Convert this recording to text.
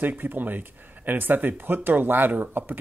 People make, and it's that they put their ladder up